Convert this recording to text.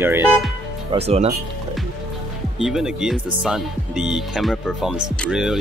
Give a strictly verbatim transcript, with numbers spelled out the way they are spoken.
Are in Barcelona. Even against the sun, the camera performs really.